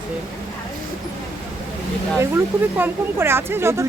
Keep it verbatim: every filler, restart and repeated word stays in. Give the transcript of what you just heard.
এগুলো খুবই কম কম করে আছে যত।